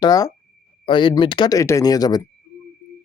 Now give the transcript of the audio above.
Admit card এটাই নিয়ে যাবেন।